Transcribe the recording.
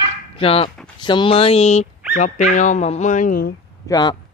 Drop some money, dropping all my money. Drop.